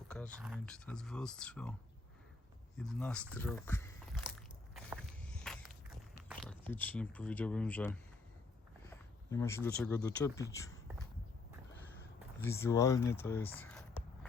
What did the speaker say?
Pokażę, nie wiem, czy to jest wyostrzy. O, 11 rok. Praktycznie powiedziałbym, że nie ma się do czego doczepić. Wizualnie to jest.